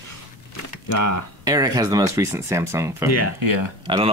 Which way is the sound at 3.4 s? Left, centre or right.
Right.